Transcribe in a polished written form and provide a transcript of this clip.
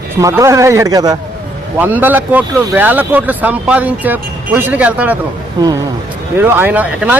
Smuggler అయ్యాడు కదా. వందల కోట్లు, వేల కోట్లు సంపాదించే పొజిషన్కి వెళ్తాడు అతను. మీరు ఆయన ఎకనామిక్.